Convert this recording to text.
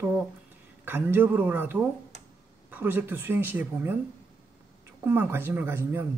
또 간접으로라도 프로젝트 수행 시에 보면 조금만 관심을 가지면.